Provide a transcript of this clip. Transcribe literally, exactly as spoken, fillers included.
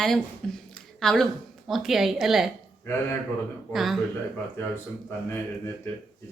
ഞാനും അവളും ഓക്കെ ആയി അല്ലേ? വേദന കുറഞ്ഞു, കുഴപ്പമില്ല. ഇപ്പം അത്യാവശ്യം തന്നെ എഴുന്നേറ്റ്.